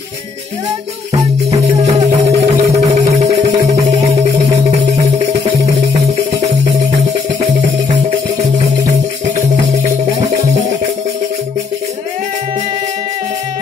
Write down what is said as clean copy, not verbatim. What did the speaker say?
(no speech)